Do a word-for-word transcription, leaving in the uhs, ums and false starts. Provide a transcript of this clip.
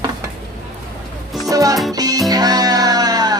สวัสดีค่ะ